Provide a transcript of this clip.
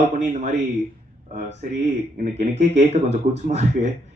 பண்ணி இந்த மாதிரி சரி, எனக்கே கேட்க கொஞ்சம் கூச்சமா இருக்கு.